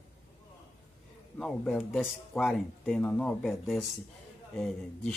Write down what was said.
Não obedece quarentena, não obedece.